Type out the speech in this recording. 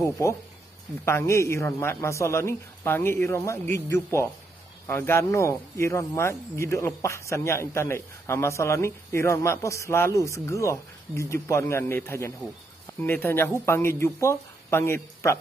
Pun panggil Elon Musk, maso ni panggil Elon Musk gi jupo. Ha, gano Elon Musk gi duk lepah สัญญาณ internet. Ha, maso ni Elon Musk pun selalu segero gi jupo dengan Netanyahu. Netanyahu panggil jupo, panggil ปรับ